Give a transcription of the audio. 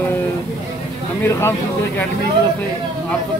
आमिर खान सूफी academy की तरफ से आप सब।